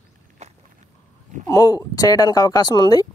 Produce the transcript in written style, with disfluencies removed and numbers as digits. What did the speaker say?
Move చేయడానికి అవకాశం ఉంది.